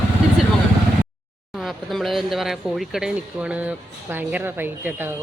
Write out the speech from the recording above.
തിരിച്ചിടുമ്പോൾ കാണാം. അപ്പം നമ്മൾ എന്താ പറയുക, കോഴിക്കടയിൽ നിൽക്കുവാണ്. ഭയങ്കര റേറ്റ് കേട്ടോ.